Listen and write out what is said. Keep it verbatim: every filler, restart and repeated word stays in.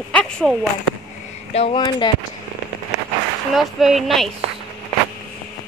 Actual one. The one that smells very nice.